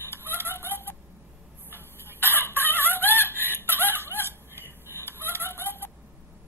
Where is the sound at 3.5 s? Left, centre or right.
Right.